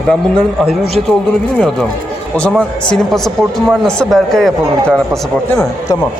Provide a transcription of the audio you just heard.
Ben bunların ayrı ücret olduğunu bilmiyordum. O zaman senin pasaportun var nasıl? Berkay'a yapalım bir tane pasaport, değil mi? Tamam.